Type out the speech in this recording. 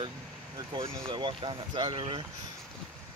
Recording as I walk down that side over there.